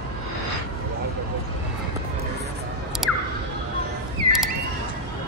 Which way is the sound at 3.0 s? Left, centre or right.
Centre.